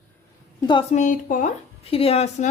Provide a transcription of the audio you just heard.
10 minute পর ফিরে আসলাম।